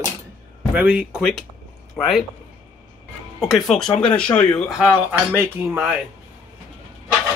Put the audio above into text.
Very quick, right? Okay, folks, so I'm gonna show you how I'm making my